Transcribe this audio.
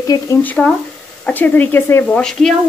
एक इंच का अच्छे तरीके से वॉश किया हुआ।